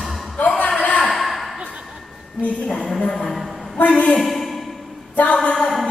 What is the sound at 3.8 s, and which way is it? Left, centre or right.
Speech, left.